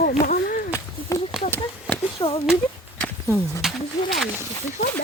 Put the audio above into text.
О, мама, ты что, ты что, видишь? Мгм. Без реальности. Пришел, да?